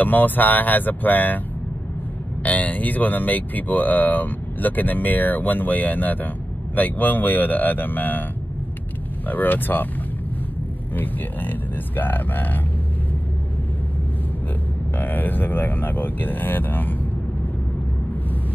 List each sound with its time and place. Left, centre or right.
0.0 s speech: left
2.4 s speech: left
9.3 s speech: left
11.0 s speech: left
15.0 s speech: left